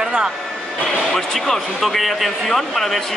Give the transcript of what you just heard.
Verdad. Pues chicos, un toque de atención para ver si